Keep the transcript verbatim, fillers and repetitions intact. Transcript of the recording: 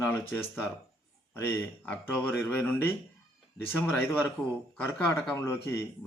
చేస్తారు. మరి అక్టోబర్ ఇరవై నుండి డిసెంబర్ ఐదు వరకు కర్కాటకంలోకి.